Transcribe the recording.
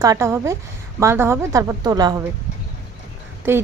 কাটা হবে, বাঁধা হবে, তারপর তোলা হবে। তো এই।